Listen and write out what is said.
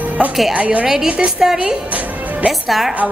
Okay, are you ready to study? Let's start our